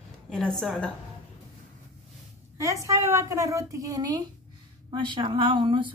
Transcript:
Ila socda. Hay asxaabi, waa kana rootigeenii, maasha Allah, uu noo.